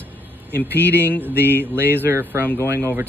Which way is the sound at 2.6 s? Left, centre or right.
Right.